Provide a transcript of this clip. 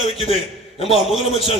வைக்குது. நம்ம முதலமைச்சர்.